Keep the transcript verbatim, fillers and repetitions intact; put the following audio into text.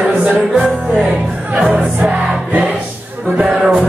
Is it a good thing? Or it's bad, bitch? But better.